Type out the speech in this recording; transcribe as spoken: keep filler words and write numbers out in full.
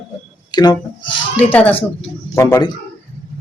কি নাম আপনার? রীতা দাসগুপ্ত। কোন বাড়ি?